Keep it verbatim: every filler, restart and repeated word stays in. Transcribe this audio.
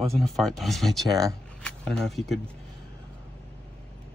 Wasn't a fart, that was my chair. I don't know if you could.